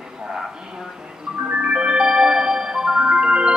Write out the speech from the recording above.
から黄色い点字ブロックまでお下がりください。